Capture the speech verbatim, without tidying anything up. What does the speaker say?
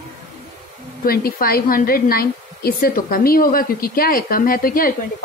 Twenty five hundred nine. इससे तो कम ही होगा क्योंकि क्या है, कम है तो क्या है, ट्वेंटी।